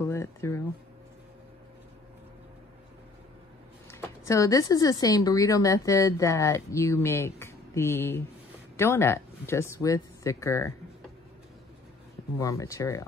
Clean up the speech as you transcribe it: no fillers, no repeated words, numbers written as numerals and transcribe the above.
Pull it through. So this is the same burrito method that you make the donut, just with thicker, more material.